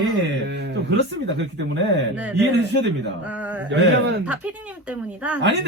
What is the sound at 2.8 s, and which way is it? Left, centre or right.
A man's voice, right.